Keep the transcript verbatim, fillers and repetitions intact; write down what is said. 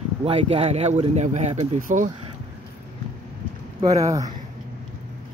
White guy, that would have never happened before. But uh,